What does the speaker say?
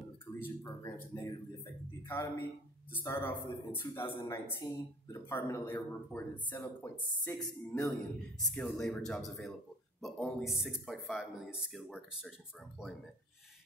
Collegiate programs negatively affected the economy. To start off with, in 2019, the Department of Labor reported 7.6 million skilled labor jobs available, but only 6.5 million skilled workers searching for employment.